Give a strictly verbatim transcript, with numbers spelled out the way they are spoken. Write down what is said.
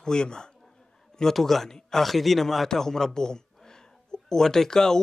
Wema ni watu gani? Akhidhina ma atahum rabbuhum, watakaa.